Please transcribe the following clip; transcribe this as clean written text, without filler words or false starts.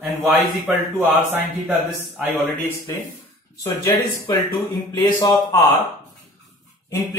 And y is equal to r sin theta, this I already explained. So z is equal to, in place of r,